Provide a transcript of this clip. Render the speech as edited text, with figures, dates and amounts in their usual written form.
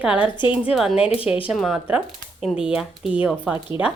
Colour change വന്നതിന് ശേഷം മാത്രം എന്ത് ചെയ്യുക, തീ ഓഫാക്കിയിടുക.